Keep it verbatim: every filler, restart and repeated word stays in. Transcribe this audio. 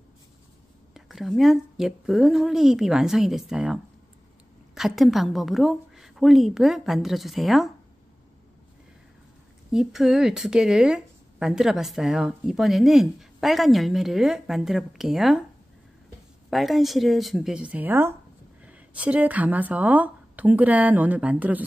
자, 그러면 예쁜 홀리잎이 완성이 됐어요. 같은 방법으로 홀리잎을 만들어 주세요. 잎을 두 개를 만들어 봤어요. 이번에는 빨간 열매를 만들어 볼게요. 빨간 실을 준비해 주세요. 실을 감아서 동그란 원을 만들어 주세요.